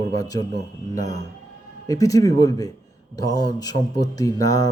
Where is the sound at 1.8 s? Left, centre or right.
Centre.